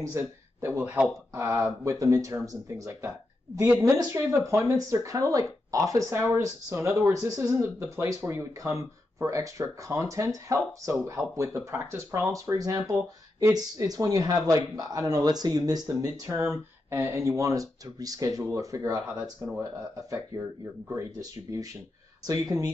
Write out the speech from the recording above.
That will help with the midterms and things like that. The administrative appointments, they're kind of like office hours. So in other words, this isn't the place where you would come for extra content help. So help with the practice problems, for example. It's when you have, like, I don't know, let's say you missed a midterm and you want to reschedule or figure out how that's going to affect your grade distribution. So you can meet